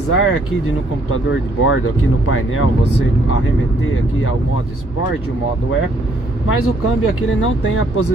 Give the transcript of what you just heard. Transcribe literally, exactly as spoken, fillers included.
Apesar aqui de no computador de bordo, aqui no painel, você arremeter aqui ao modo Sport, o modo Eco, mas o câmbio aqui ele não tem a posição.